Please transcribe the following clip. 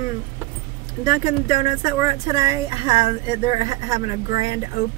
Dunkin' Donuts that we're at today, they're having a grand opening.